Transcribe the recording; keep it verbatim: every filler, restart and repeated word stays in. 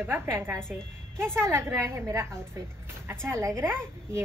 प्रियंका से। कैसा लग रहा है मेरा आउटफिट? अच्छा लग रहा है ये?